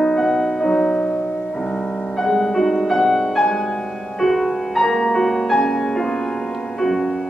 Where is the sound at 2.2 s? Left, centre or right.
Centre.